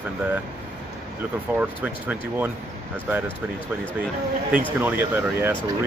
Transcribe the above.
And looking forward to 2021, as bad as 2020's been. Things can only get better, yeah. So we